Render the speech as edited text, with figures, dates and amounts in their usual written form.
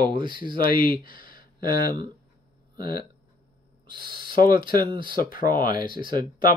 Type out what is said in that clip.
This is a Soliton Surprise. It's a